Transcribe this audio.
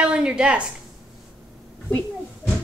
On your desk. We.